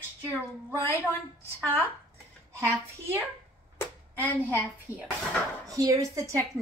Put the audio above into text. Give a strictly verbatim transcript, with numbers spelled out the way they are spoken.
Mixture right on top, half here and half here. Here's the technique.